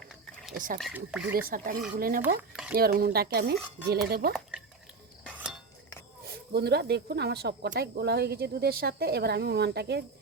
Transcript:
এর সাথে দুধের সাথে আমি গুলে নেব। এবার উনুনটাকে আমি জেলে দেব। বন্ধুরা দেখুন, আমার সব কটাই গোলা হয়ে গেছে দুধের সাথে। এবার আমি উনুনটাকে